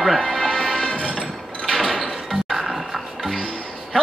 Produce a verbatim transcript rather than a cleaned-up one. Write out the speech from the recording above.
Red.